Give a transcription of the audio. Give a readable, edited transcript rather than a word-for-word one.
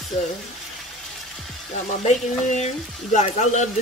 So, got my bacon in there. You guys, I love this.